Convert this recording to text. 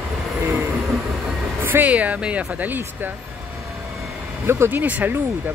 Fea, media fatalista. Loco, tiene salud.